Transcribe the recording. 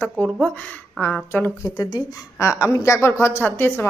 করবো। আর চলো খেতে দিই। আমি একবার ঘর ঝাড় দিয়েছিলাম।